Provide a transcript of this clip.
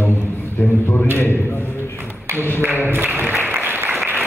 W tym turnieju. Myślę,